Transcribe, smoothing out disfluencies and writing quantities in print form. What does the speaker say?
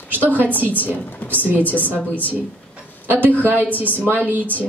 Что хотите в свете событий. Отдыхайтесь, молите.